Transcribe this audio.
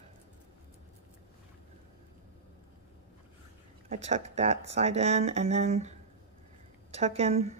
I tuck that side in and then tuck in